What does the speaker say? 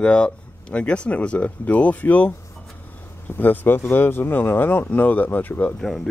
Out. I'm guessing it was a dual fuel. That's both of those. I don't know. I don't know that much about John.